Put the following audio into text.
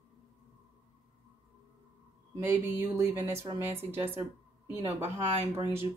Maybe you leaving this romantic gesture, you know, behind brings you